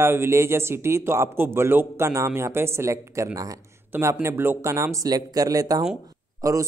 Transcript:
Village या city, तो आपको ब्लॉक का नाम यहाँ पे सिलेक्ट करना है। तो मैं अपने ब्लॉक का नाम सिलेक्ट कर लेता हूँ और।